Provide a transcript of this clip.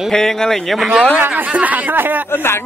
เพลงอะไรอย่างเงี้ยมันเยอะ หนังอะไรอะ หนัง